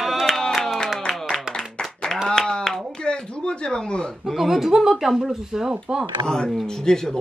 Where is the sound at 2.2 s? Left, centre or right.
Centre.